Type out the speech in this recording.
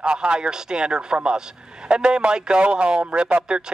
A higher standard from us. And they might go home, rip up their